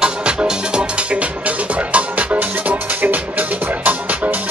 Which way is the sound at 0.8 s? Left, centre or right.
Right.